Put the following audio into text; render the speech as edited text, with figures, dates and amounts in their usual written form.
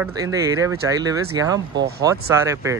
In the area which I live is यहाँ बहुत सारे पेड़।